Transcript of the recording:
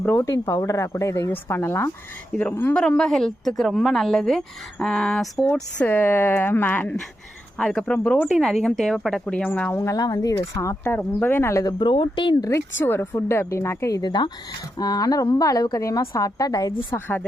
Protein பவுடராக கூட இதை யூஸ் பண்ணலாம். இது ரொம்ப ரொம்ப ஹெல்த்துக்கு ரொம்ப நல்லது. ஸ்போர்ட்ஸ் மேன், அதுக்கப்புறம் புரோட்டீன் அதிகம் தேவைப்படக்கூடியவங்க அவங்கெல்லாம் வந்து இதை சாப்பிட்டா ரொம்பவே நல்லது. புரோட்டீன் ரிச் ஒரு ஃபுட்டு அப்படின்னாக்க இதுதான். ஆனால் ரொம்ப அளவுக்கு அதிகமாக சாப்பிட்டா டைஜஸ்ட் ஆகாது.